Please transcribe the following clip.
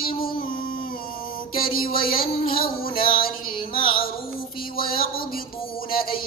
المنكر وينهون عن المعروف ويقبضون.